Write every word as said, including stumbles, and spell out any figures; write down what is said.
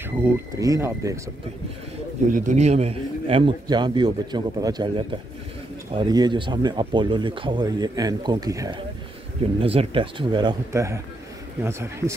मशहूर तरीन आप देख सकते हैं, जो जो दुनिया में एम जहाँ भी हो बच्चों को पता चल जाता है। और ये जो सामने अपोलो लिखा हुआ है ये ऐनकों की है, जो नज़र टेस्ट वगैरह होता है यहाँ सर। इस।